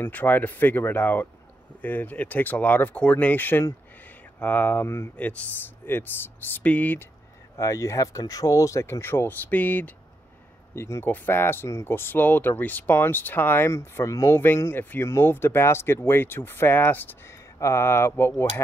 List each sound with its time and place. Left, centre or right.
0.0 s speech: left
4.8 s speech: left
5.1 s speech: centre
7.5 s speech: left
9.5 s speech: left
10.7 s speech: left